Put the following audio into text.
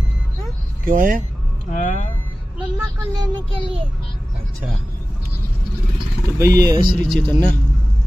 क्यों आए? मम्मा को लेने के लिए। अच्छा, तो भाई ये है श्री चैतन्य।